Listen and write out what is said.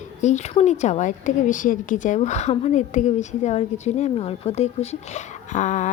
এইটুকুনি চাওয়া, এর থেকে বেশি আর কি চাইবো? আমার এর থেকে বেশি চাওয়ার কিছু নেই, আমি অল্পতেই খুশি। আর।